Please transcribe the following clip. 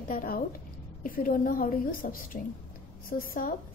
That out if you don't know how to use substring. So sub.